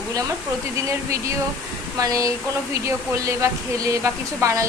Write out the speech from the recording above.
ওগুলো আমার প্রতিদিনের ভিডিও, মানে কোনো ভিডিও করলে বা খেলে বা কিছু বানালে।